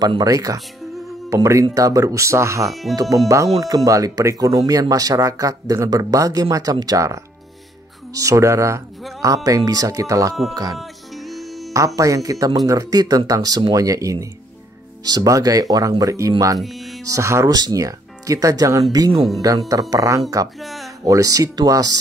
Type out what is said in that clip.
Mereka. Pemerintah berusaha untuk membangun kembali perekonomian masyarakat dengan berbagai macam cara. Saudara, apa yang bisa kita lakukan? Apa yang kita mengerti tentang semuanya ini? Sebagai orang beriman, seharusnya kita jangan bingung dan terperangkap oleh situasi.